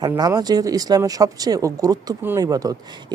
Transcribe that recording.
আর নামাজ যেহেতু ইসলামের সবচেয়ে গুরুত্বপূর্ণ ইবাদত,